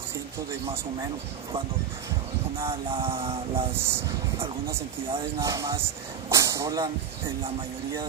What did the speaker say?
De más o menos, cuando algunas entidades nada más controlan en la mayoría.